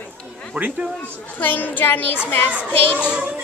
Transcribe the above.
What are you doing? Playing Johnny's Mask Page.